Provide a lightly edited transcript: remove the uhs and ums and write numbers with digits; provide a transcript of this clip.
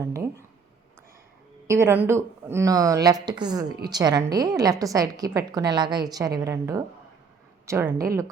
అండి. ఇవి రెండు లెఫ్ట్కి ఇచ్చారండి, లెఫ్ట్ సైడ్కి పెట్టుకునేలాగా ఇచ్చారు ఇవి రెండు. చూడండి లుక్.